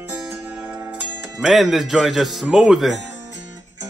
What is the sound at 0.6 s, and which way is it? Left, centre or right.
Music, centre.